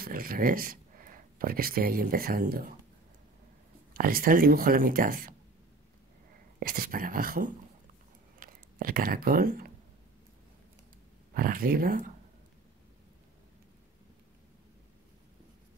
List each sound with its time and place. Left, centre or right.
0.0 s speech: right
3.9 s speech: right
6.6 s speech: right
11.3 s speech: right